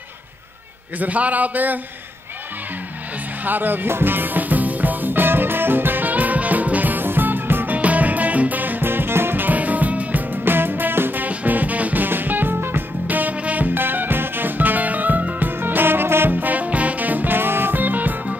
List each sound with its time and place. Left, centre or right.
0.9 s a man's voice: right
3.4 s a man's voice: right
3.9 s music: right
7.7 s music: right
9.5 s music: right
10.4 s music: right
11.2 s music: right
13.0 s music: right
13.7 s music: right
15.5 s music: right
16.3 s music: right
17.4 s music: right